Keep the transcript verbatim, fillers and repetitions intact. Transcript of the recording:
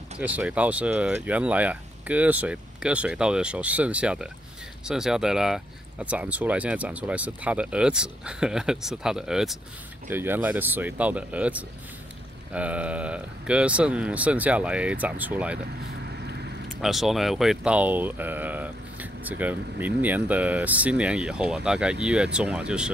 这个水稻是原来啊割水割水稻的时候剩下的，剩下的呢，它长出来，现在长出来是他的儿子，呵呵，是他的儿子，就原来的水稻的儿子，呃，割剩剩下来长出来的。他说呢，会到呃这个明年的新年以后啊，大概一月中啊，就是。